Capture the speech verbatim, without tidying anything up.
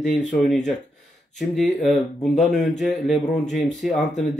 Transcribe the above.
Davis oynayacak. Şimdi e, bundan önce LeBron James'i Anthony